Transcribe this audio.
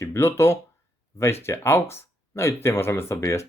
Bluetooth, wejście AUX, no i tutaj możemy sobie jeszcze